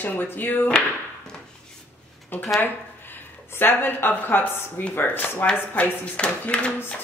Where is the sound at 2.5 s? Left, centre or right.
Left.